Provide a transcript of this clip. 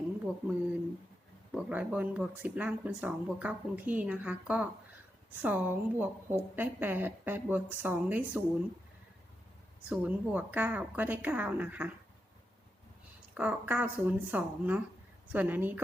นบวกหมื่น บวกร้อยบนบวก10ล่างคูณ2บวก9คงที่นะคะ ก็2บวก6ได้8 8บวก2ได้0 0บวก9ก็ได้9นะคะ ก็902เนาะส่วนอันนี้